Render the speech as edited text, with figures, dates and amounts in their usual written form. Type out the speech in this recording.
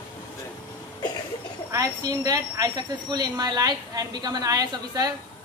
I have seen that I successful in my life and become an IAS officer.